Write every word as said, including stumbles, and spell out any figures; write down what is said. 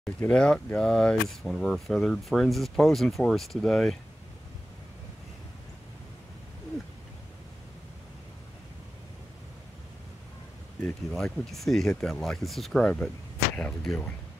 Check it out, guys. One of our feathered friends is posing for us today. If you like what you see, hit that like and subscribe button. Have a good one.